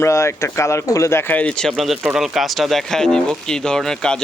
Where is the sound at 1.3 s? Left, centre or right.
Left.